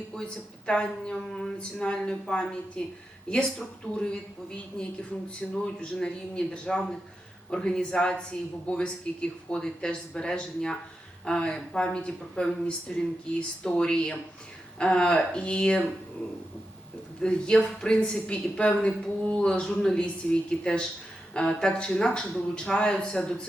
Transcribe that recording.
Опікуються питанням національної пам'яті. Є структури відповідні, які функціонують вже на рівні державних організацій, в обов'язки яких входить теж збереження пам'яті про певні сторінки історії. І є, в принципі, і певний пул журналістів, які теж так чи інакше долучаються до цих.